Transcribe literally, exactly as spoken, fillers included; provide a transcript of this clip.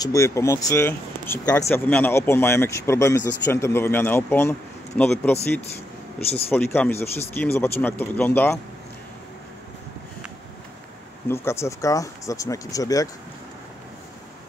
Potrzebuję pomocy. Szybka akcja, wymiana opon. Mają jakieś problemy ze sprzętem do wymiany opon. Nowy ProSeat, jeszcze z folikami, ze wszystkim. Zobaczymy, jak to wygląda. Nówka cewka. Zobaczymy, jaki przebieg.